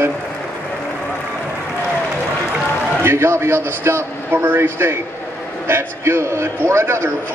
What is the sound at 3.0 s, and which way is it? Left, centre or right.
A man's voice, right.